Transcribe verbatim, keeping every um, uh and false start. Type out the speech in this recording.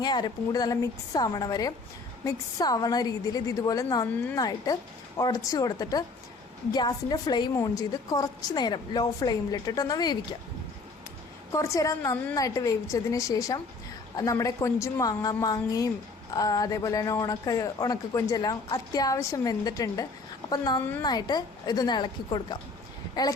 അരപ്പും കൂടി നല്ല മിക്സ് ആവണ വരെ മിക്സ് ആവണ രീതിയിൽ ഇത് ഇതുപോലെ നന്നായിട്ട് ഉടച്ചു കൊടുത്തിട്ട് ഗ്യാസിന്റെ ഫ്ലെയിം ഓൺ ചെയ്ത് കുറച്ച് നേരം ലോ ഫ്ലെയിമിലിട്ടിട്ടൊന്ന് വേവിക്കാം. കുറച്ച് നേരം നന്നായിട്ട് വേവിച്ചതിന് ശേഷം നമ്മുടെ കൊഞ്ചും മാങ്ങ മാങ്ങയും അതേപോലെ തന്നെ ഉണക്ക ഉണക്ക കൊഞ്ചെല്ലാം അത്യാവശ്യം വെന്തിട്ടുണ്ട്. അപ്പം നന്നായിട്ട് ഇതൊന്ന് ഇളക്കി കൊടുക്കാം. ഇളക്കി.